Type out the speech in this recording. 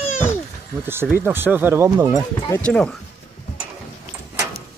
We moeten subiet nog zo ver wandelen, hè. Weet je nog?